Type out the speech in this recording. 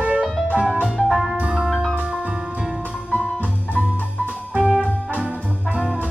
(no speech)